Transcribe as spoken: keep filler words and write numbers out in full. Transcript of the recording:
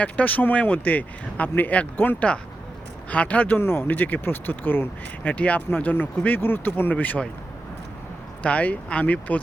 একটা সময়ের মধ্যে আপনি এক ঘন্টা হাঁটার জন্য নিজেকে প্রস্তুত করুন। এটি আপনার জন্য খুবই গুরুত্বপূর্ণ বিষয়। তাই আমি।